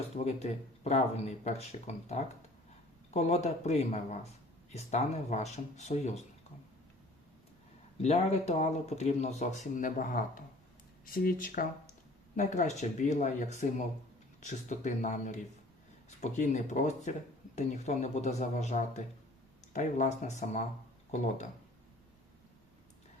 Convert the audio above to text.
Створити правильний перший контакт, колода прийме вас і стане вашим союзником. Для ритуалу потрібно зовсім небагато. Свічка, найкраще біла, як символ чистоти намірів, спокійний простір, де ніхто не буде заважати, та й, власне, сама колода.